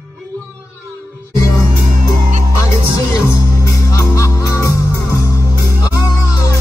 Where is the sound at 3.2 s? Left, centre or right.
Left.